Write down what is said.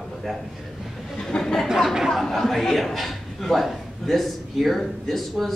About that in a minute. I am. But this here, this was.